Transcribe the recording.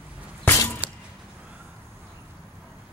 (no speech)